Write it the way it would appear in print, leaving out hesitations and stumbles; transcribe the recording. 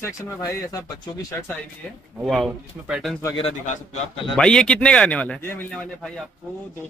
Section में भाई ऐसा बच्चों की शर्ट्स आई हुई है। वाह। इसमें पैटर्न्स वगैरह दिखा सकते हो आप, कलर। भाई ये कितने का आने वाला है? ये मिलने वाले भाई आपको दो।